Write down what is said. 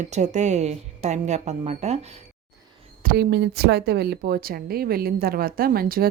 అయితే time gap అనమాట. 3 మినిట్స్లో అయితే వెళ్ళిపోవచ్చండి. వెళ్ళిన తర్వాత మంచిగా.